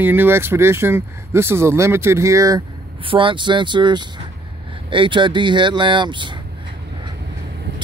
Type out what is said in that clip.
Your new Expedition. This is a limited here, front sensors, HID headlamps,